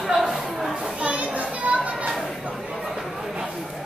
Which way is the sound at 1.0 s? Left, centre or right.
Right.